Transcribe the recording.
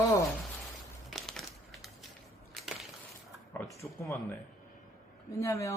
아주 조그맣네. 왜냐면.